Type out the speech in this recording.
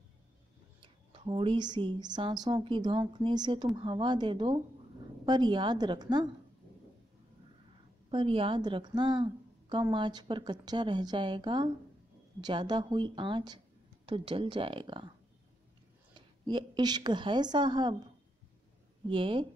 थोड़ी सी सांसों की धौंकनी से तुम हवा दे दो, पर याद रखना, पर याद रखना, कम आंच पर कच्चा रह जाएगा, ज़्यादा हुई आंच तो जल जाएगा। ये इश्क है साहब, ये।